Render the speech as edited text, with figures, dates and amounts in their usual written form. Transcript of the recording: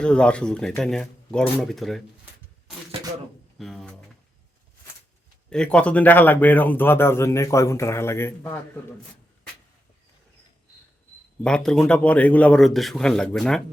যাওয়ার সুযোগ নেই, তাই না? গরম না ভিতরে? গরম। এই কতদিন রাখা লাগবে এরকম ধোয়া দেওয়ার জন্য? কয় ঘন্টা রাখা লাগে? 72 ঘন্টা। 72 ঘন্টা পর এগুলো আবার রোদ্রে শুকান লাগবে না?